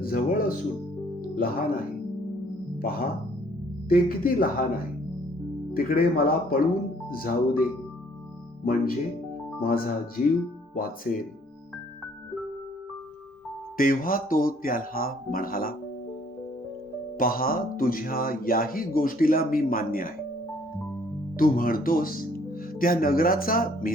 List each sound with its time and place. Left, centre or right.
0.0 s speech: left
2.8 s speech: left
13.7 s speech: left
17.2 s speech: left
21.3 s speech: left